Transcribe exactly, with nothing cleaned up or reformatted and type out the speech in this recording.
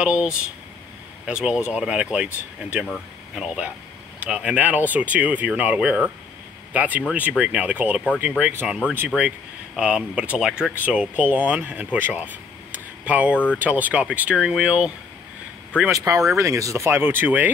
Pedals, as well as automatic lights and dimmer and all that. Uh, and that also too, if you're not aware, that's emergency brake now. They call it a parking brake. It's not an emergency brake, um, but it's electric. So pull on and push off. Power telescopic steering wheel, pretty much power everything. This is the five oh two A.